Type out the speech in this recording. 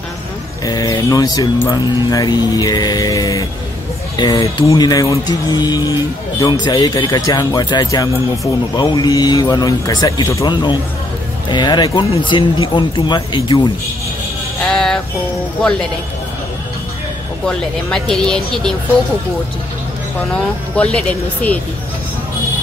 E non seulement hari e tuuninay on tigi, donc si a yehi kadi ka caango, a tawa caangol ngol fof no ɓawli, wano ka saƴƴitoton ɗon. E haray kon ɗum sendi on tuma e jooni? Ko golle ɗen. Ko golle ɗen, matériel ji ɗin fof ko gooti. Kono golle ɗen no seedi.